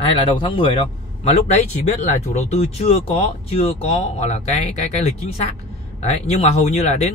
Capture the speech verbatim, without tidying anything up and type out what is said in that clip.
Hay là đầu tháng mười đâu. Mà lúc đấy chỉ biết là chủ đầu tư chưa có chưa có gọi là cái cái cái lịch chính xác. Đấy, nhưng mà hầu như là đến.